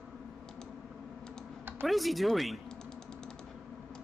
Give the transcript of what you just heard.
What is he doing?